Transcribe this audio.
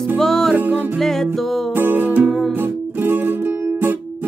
Por completo.